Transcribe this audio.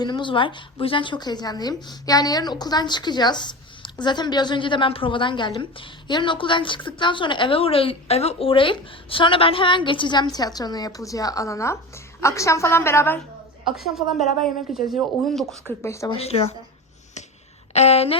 Oyunumuz var. Bu yüzden çok heyecanlıyım. Yani yarın okuldan çıkacağız. Zaten biraz önce de ben provadan geldim. Yarın okuldan çıktıktan sonra eve uğrayıp sonra ben hemen geçeceğim tiyatronun yapılacağı alana. Akşam falan beraber yemek yiyeceğiz. Yo, oyun 9.45'te başlıyor. Ne?